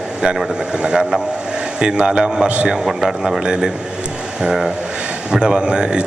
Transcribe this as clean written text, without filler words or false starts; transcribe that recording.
ഞാനിവിടെ നിൽക്കുന്നത്. കാരണം ഈ നാലാം വാർഷികം കൊണ്ടാടുന്ന വേളയിൽ ഇവിടെ വന്ന് ഈ